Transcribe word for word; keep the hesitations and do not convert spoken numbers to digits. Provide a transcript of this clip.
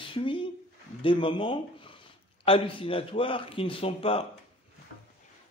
Suit des moments hallucinatoires qui ne sont pas.